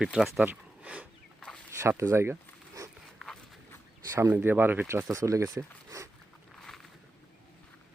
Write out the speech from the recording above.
Fit রাস্তার সাথে জায়গা, সামনে দিয়ে 12 ফিট রাস্তা চলে গেছে।